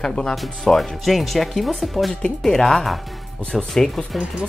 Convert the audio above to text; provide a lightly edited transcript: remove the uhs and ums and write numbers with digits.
Bicarbonato de sódio. Gente, aqui você pode temperar os seus secos com o que você